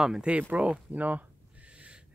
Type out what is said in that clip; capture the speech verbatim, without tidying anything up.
Comment, hey bro, you know.